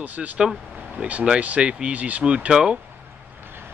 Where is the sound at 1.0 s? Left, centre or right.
Right.